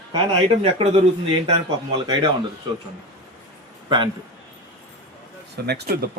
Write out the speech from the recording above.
కానీ ఐటమ్ ఎక్కడ దొరుకుతుంది, ఏంటని పాపం వాళ్ళకి ఐడియా ఉండదు. చూడండి pant. So next.